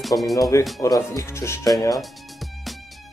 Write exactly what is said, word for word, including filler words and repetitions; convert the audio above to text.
Kominowych oraz ich czyszczenia.